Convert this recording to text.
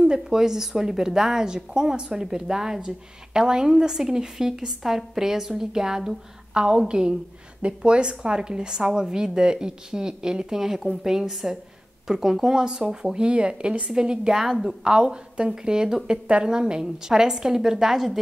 Depois de sua liberdade, com a sua liberdade, ela ainda significa estar preso, ligado a alguém. Depois, claro, que ele salva a vida e que ele tem a recompensa com a sua alforria, ele se vê ligado ao Tancredo eternamente. Parece que a liberdade